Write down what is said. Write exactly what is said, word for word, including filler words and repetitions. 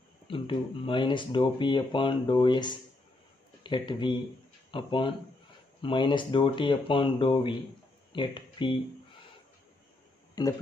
Into minus dou P upon dou S at V upon minus dou T upon dou V at P. In the.